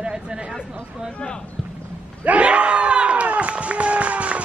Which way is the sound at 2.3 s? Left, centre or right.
Right.